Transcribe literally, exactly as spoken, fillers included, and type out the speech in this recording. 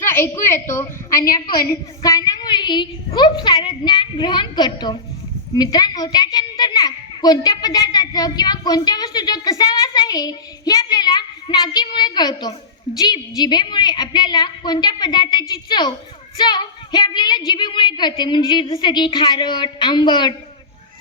ऐकू येतो आणि आपण कानामुळेही खूप सारं ज्ञान ग्रहण करतो. मित्रांनो, त्याच्यानंतर नाक. कोणत्या पदार्थाचं किंवा कोणत्या वस्तूचा कसा वास आहे हे आपल्याला नाकीमुळे कळतो. जीभ, जिभेमुळे आपल्याला कोणत्या पदार्थाची चव चव हे आपल्याला जिभेमुळे कळते. म्हणजे जसं की खारट, आंबट.